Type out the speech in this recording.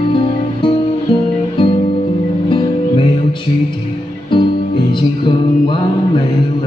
没有句点，已经很完美了。